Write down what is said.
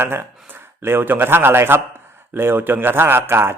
นั้นฮะ เร็วจนกระทั่งอะไรครับ เร็วจนกระทั่งอากาศ